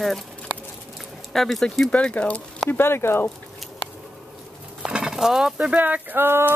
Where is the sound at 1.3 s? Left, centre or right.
Centre.